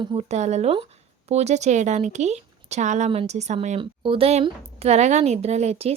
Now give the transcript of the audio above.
ముహూర్తాలలో పూజ చేయడానికి చాలా మంచి సమయం. ఉదయం త్వరగా నిద్రలేచి.